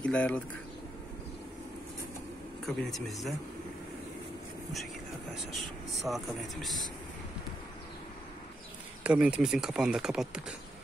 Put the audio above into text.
Şekilde ayarladık. Kabinetimizde bu şekilde arkadaşlar. Sağ kabinetimiz. Kabinetimizin kapağını da kapattık.